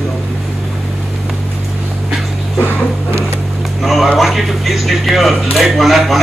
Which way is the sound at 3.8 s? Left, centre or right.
Centre.